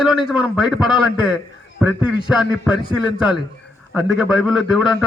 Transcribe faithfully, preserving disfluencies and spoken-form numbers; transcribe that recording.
నుంచి మనం బయటపడాలంటే ప్రతి విషయాన్ని పరిశీలించాలి. అందుకే బైబిల్లో దేవుడు అంటాడు.